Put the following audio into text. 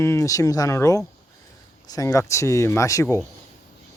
심산으로 생각치 마시고.